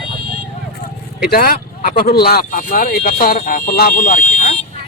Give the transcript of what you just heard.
এটা আপনার হলো লাভ, আপনার এই ব্যবসার লাভ হলো আর কি। হ্যাঁ।